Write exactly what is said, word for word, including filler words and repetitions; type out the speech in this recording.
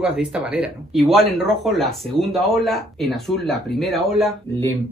De esta manera, ¿no? Igual en rojo la segunda ola, en azul la primera ola, le